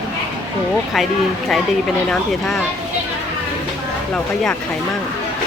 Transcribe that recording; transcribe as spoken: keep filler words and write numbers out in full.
โหขายดีขายดีเป็นในน้ำเทท่า เราก็อยากขายมั่ง